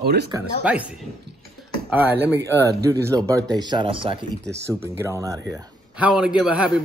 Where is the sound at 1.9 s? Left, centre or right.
Centre.